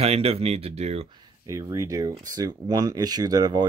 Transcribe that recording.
Kind of need to do a redo. See, one issue that I've always